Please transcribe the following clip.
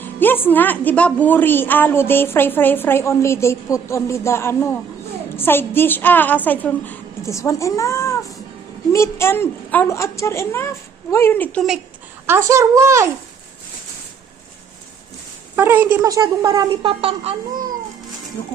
Yes nga, di ba, buri, alo, they fry, fry, fry only, they put only the ano, side dish, aside from, this one enough. Meat and alo achar enough. Why you need to make, Asher, why? Para hindi masyadong marami pa pang ano.